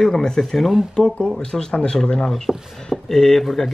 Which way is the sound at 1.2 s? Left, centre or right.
Centre.